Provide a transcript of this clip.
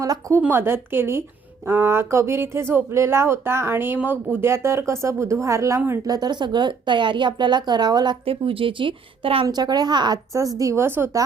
मला खूप मदत केली. कबीर इथे झोपलेला होता आणि मग उद्या तर कसं बुधवारला म्हटलं तर सगळं तयारी आपल्याला करावं लागते पूजेची. तर आमच्याकडे हा आजचाच दिवस होता.